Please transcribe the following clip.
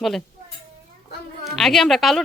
বলেন। আগে আমরা কালো।